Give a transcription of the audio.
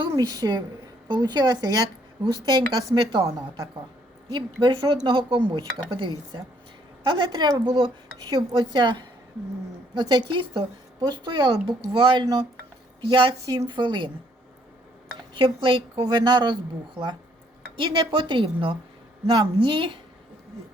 Суміш получилася як густенька сметана така. І без жодного комочка, подивіться. Але треба було, щоб оце тісто постояло буквально 5-7 хвилин, щоб клейковина розбухла. І не потрібно нам ні.